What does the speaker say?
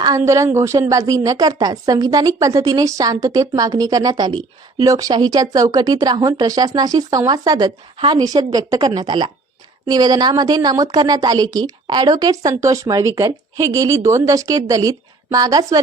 आंदोलन घोषणबाजी न करता संविधानिक पद्धतीने शांततेत मागणी करण्यात आली. लोकशाहीच्या चौकटीत राहून प्रशासनाशी संवाद साधत हा निषेध व्यक्त करण्यात आला. निवेदनामध्ये नमूद करण्यात आले की ॲडव्होकेट संतोष मळवीकर हे गेली 2 दशके दलित मागासवर्गीय.